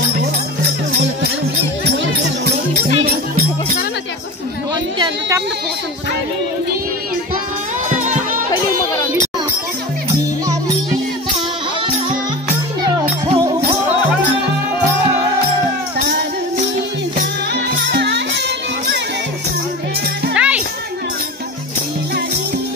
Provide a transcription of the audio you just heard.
Focus गर न त्यहाँ, अनि त्यहाँ पनि त फोकस गर्नु। खैले म गराउने।